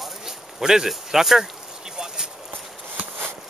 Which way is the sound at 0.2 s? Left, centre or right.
Centre.